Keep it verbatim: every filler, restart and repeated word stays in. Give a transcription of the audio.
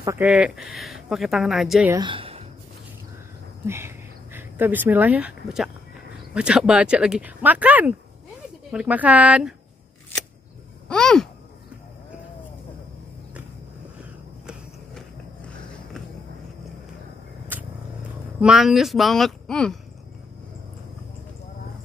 Pakai pakai tangan aja ya. Nih, kita bismillah ya, baca baca baca lagi. Makan. Mari makan. Hmm. Manis banget. Hmm.